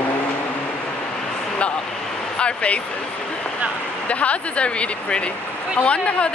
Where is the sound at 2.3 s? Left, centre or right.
Left.